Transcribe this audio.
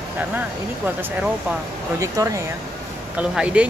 Karena ini kualitas Eropa proyektornya ya. Kalau HID.